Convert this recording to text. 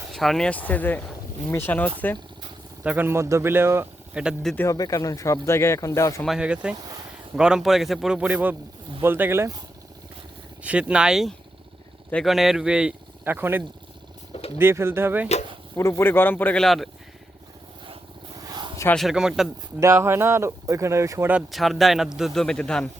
সার নিয়ে আসছে যে মিশানো হচ্ছে, তখন মধ্যবিলেও এটা দিতে হবে, কারণ সব জায়গায় এখন দেওয়ার সময় হয়ে গেছে। গরম পড়ে গেছে পুরোপুরি বলতে গেলে, শীত নাই, তাই কারণে এর এখনই দিয়ে ফেলতে হবে। পুরোপুরি গরম পড়ে গেলে আর সার সেরকম একটা দেওয়া হয় না, আর ওইখানে ওই সময়টা ছাড় দেয় না জমিতে ধান।